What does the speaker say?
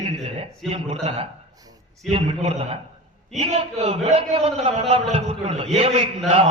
CM ಕೊಡ್ತಾನ? CM ಬಿಟ್ಕೊಡ್ತಾನ? ಈಗ ಬೆಳಗ್ಗೆ ಬಂದು ನಮ್ಮ ಎಲ್ಲ ಬೆಳಗ್ಗೆ ಕೂತ್ಕೊಂಡು ಏ.